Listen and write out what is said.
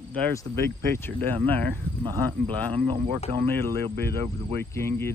There's the big picture down there, my hunting blind. I'm gonna work on it a little bit over the weekend, get